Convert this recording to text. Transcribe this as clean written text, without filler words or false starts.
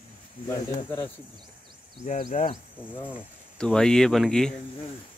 ज्यादा। तो भाई ये बन गई।